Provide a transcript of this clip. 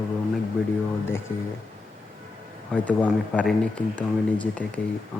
অনেক ভিডিও দেখে হয়তোবা আমি পারিনি, কিন্তু আমি নিজে থেকেই।